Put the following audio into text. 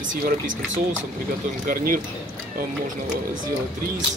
С европейским соусом приготовим гарнир. Можно сделать рис.